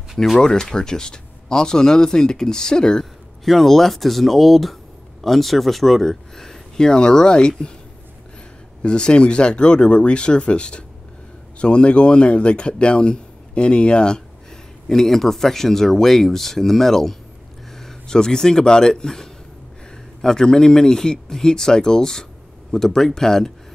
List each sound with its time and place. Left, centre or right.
0.4 s speech: centre
3.4 s speech: centre; by 7.7 s left
8.8 s speech: left
14.9 s a man's voice: centre